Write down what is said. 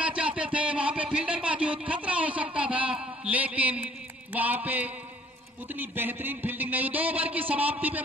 चाहते थे, वहां पे फील्डर मौजूद, खतरा हो सकता था, लेकिन वहां पे उतनी बेहतरीन फील्डिंग नहीं। 2 ओवर की समाप्ति पे।